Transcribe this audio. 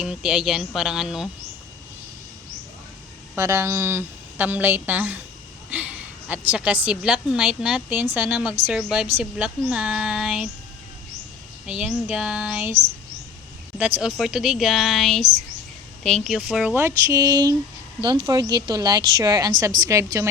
Empty, ayan, parang ano, parang tamlay na. At saka si Black Knight natin, sana mag-survive si Black Knight. Ayan guys. That's all for today, guys. Thank you for watching. Don't forget to like, share, and subscribe to my